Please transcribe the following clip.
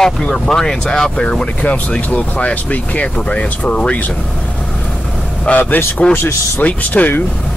Popular brands out there when it comes to these little Class B camper vans for a reason. This, of course, is sleeps two.